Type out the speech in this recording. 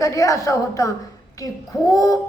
कधी असं होतं की खूप.